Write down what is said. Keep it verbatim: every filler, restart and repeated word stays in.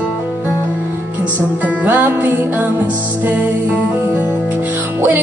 Can something right be a mistake? When